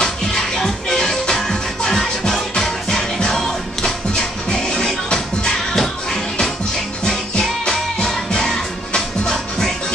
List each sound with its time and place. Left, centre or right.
0.0 s music: centre
7.1 s music: centre